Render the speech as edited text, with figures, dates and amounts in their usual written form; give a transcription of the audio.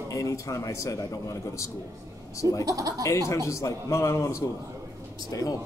Anytime I said I don't want to go to school. So like anytime she's like, "Mom, I don't want to school," stay home.